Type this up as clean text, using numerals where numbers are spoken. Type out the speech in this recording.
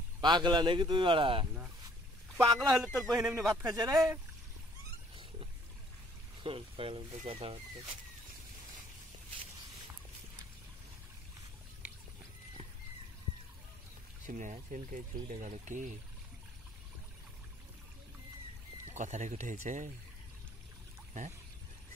পাগলা নাকি তুই বাড়া? না। পাগলা হলে তোর বহিন এমনি ভাত খাচ্ছে রে। পাগলা তো কথা হচ্ছে। শুনে সেনকে ছবিটা গেল কি কথা রেখে উঠেছে। হ্যাঁ।